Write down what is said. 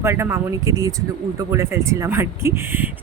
কপালটা মামনিকে দিয়েছিল, উল্টো বলে ফেলছিলাম আর কি।